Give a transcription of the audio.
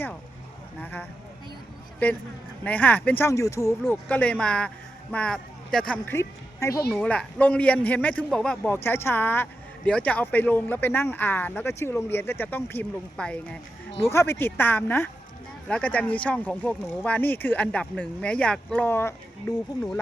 ยล นะคะ เป็นในค่ะเป็นช่อง YouTube ลูกก็เลยมาจะทำคลิปให้พวกหนูล่ะ โรงเรียนเห็นไหมถึงบอกว่าบอกช้าๆ เดี๋ยวจะเอาไปลงแล้วไปนั่งอ่าน แล้วก็ชื่อโรงเรียนก็จะต้องพิมพ์ลงไปไง หนูเข้าไปติดตามนะ แล้วก็จะมีช่องของพวกหนูว่านี่คืออันดับหนึ่งแม้อยากรอดูพวกหนู